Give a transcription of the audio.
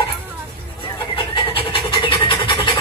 (no speech)